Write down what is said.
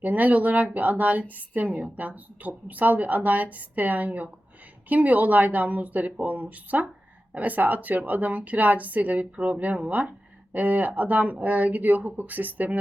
Genel olarak bir adalet istemiyor. Yani toplumsal bir adalet isteyen yok. Kim bir olaydan muzdarip olmuşsa, mesela atıyorum adamın kiracısıyla bir problemi var. Adam gidiyor hukuk sistemine.